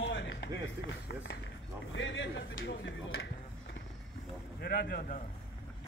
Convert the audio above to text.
Ne, stigo si, jesi. Dobro. Ne radi on danas.